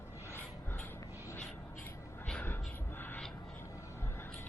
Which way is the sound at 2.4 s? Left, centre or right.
Left.